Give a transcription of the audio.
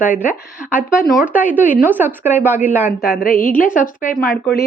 ಇದ್ದರೆ ಅಥವಾ ನೋಡ್ತಾ ಇದ್ದು ಇನ್ನೂ ಸಬ್ಸ್ಕ್ರೈಬ್ ಆಗಿಲ್ಲ ಅಂತ ಅಂದರೆ ಈಗಲೇ ಸಬ್ಸ್ಕ್ರೈಬ್ ಮಾಡ್ಕೊಳ್ಳಿ.